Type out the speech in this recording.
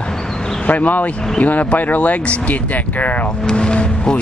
Right, Molly? You gonna bite her legs? Get that girl. Who's